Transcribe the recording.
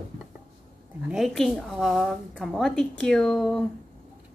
The making of kamote Q.